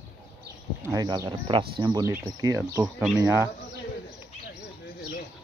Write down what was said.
Aí, galera, pracinha bonita aqui, ó, do povo caminhar.